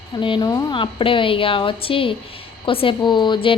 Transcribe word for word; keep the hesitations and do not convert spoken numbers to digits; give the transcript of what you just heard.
నేను అప్పుడే ఇక వచ్చి కొద్దిసేపు.